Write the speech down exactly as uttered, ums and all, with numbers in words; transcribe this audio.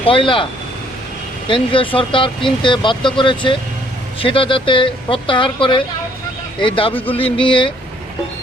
কয়লা কেন্দ্রীয় সরকার কিনতে বাধ্য করেছে, সেটা যাতে প্রত্যাহার করে, এই দাবিগুলি নিয়ে।